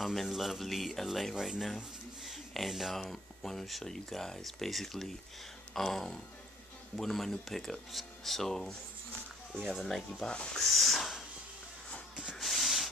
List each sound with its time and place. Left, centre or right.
0.0 s speech: centre
7.0 s speech: centre
9.8 s speech: centre
10.2 s speech: centre
10.6 s a sound: centre
12.4 s a sound: centre